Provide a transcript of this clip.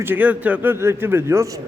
Çeker traktör teklif ediyoruz.